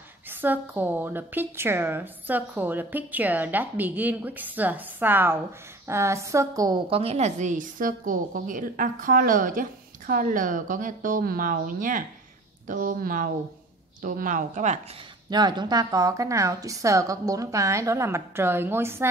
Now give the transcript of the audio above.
Circle the picture, circle the picture that begin with s sound. Circle có nghĩa là gì? Circle có nghĩa à, color chứ. Color có nghĩa tô màu nha. Tô màu, tô màu các bạn. Rồi chúng ta có cái nào? Chữ sờ có bốn cái, đó là mặt trời, ngôi sao.